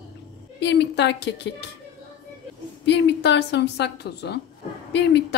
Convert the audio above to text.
Bir miktar kekik, bir miktar sarımsak tozu, bir miktar